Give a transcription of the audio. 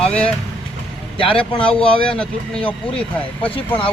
આવે ત્યારે પણ આવું આવે અને ચૂંટણીઓ પૂરી થાય પછી પણ આવું.